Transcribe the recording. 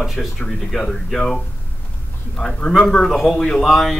Much history together, yo. I remember the Holy Alliance.